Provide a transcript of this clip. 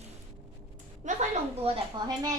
ไม่ค่อยลงตัวแต่พอให้แม่